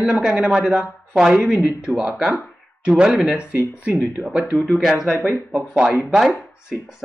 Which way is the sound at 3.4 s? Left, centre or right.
Centre.